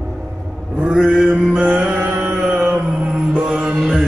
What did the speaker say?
Remember me.